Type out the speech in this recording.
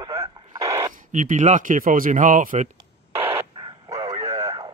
You'd be lucky if I was in Hertford. Well, yeah.